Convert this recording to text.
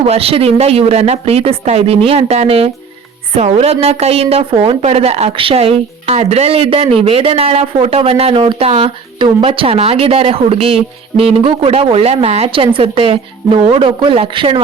ವರ್ಷದಿಂದ ಇವರನ್ನ ಪ್ರೀತಿಸ್ತಾ ಇದ್ದೀನಿ ಅಂತಾನೆ. ಸೌರಭ್ನ ಕೈಯಿಂದ ಫೋನ್ ಪಡೆದ ಅಕ್ಷಯ್ ಅದ್ರಲ್ಲಿದ್ದ ನಿವೇದನಾಳ ಫೋಟೋವನ್ನ ನೋಡ್ತಾ, ತುಂಬಾ ಚೆನ್ನಾಗಿದ್ದಾರೆ ಹುಡುಗಿ, ನಿನ್ಗೂ ಕೂಡ ಒಳ್ಳೆ ಮ್ಯಾಚ್ ಅನ್ಸುತ್ತೆ, ನೋಡೋಕು ಲಕ್ಷಣ.